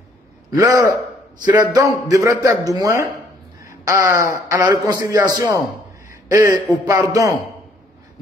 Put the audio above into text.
L'heure serait donc, devrait être du moins, à la réconciliation et au pardon.